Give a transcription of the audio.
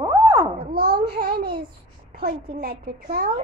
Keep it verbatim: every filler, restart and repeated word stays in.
The long hand is pointing at the twelve.